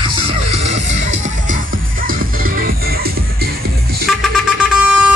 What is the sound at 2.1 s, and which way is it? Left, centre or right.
Music, right.